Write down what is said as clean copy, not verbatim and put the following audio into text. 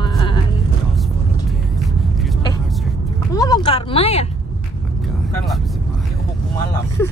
Aku ngomong karma ya? Bukan lah, ini kupu-kupu malam.